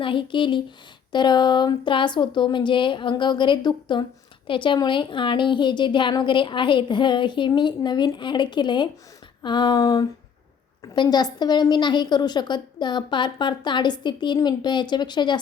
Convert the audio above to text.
नाही केली तर त्रास होतो, म्हणजे अंग वगैरे दुखतं त्याच्यामुळे. आणि हे जे ध्यान वगैरे आहे तर हे मी नवीन ॲड केलं आहे, पण जास्त वेळ मी नाही करू शकत. फार फार तर 2.5 ते 3 मिनटं, याच्यापेक्षा जास्त.